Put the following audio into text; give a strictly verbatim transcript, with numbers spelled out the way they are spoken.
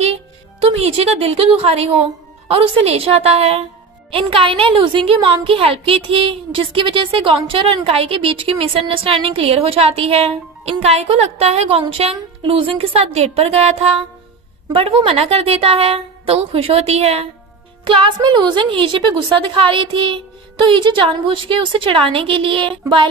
कि तुम हीजी का दिल क्यों दुखा रही हो, और उसे ले जाता है। इनकाई ने लूजिंग की मॉम की हेल्प की थी, जिसकी वजह से गोंगचेंग और इनकाई के बीच की मिसअंडरस्टैंडिंग क्लियर हो जाती है। इनकाई को लगता है गोंगचेंग लूजिंग के साथ डेट पर गया था, बट वो मना कर देता है तो वो खुश होती है। क्लास में लूजिंग हीजी पे गुस्सा दिखा रही थी, तो हीजी जानबूझ के उसे चिढ़ाने के लिए।